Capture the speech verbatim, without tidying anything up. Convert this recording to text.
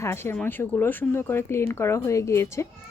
হাঁসের মাংসগুলো সুন্দর করে ক্লিন করা হয়ে গিয়েছে।